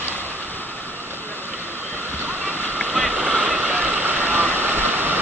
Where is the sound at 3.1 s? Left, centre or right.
Right.